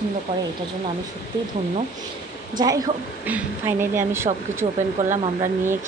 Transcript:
করে, এটার জন্য আমি সত্যিই ধন্য। যাই হোক, ফাইনালি আমি সব কিছু ওপেন করলাম, আমরা নিয়ে।